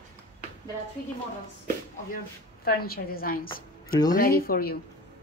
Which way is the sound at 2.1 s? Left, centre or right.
Left.